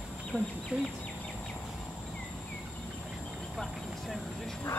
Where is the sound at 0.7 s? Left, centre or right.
Right.